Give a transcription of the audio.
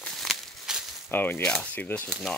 Oh, and yeah, see, this is not